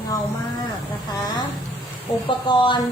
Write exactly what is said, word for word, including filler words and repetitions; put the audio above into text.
เงามากนะคะ อุปกรณ์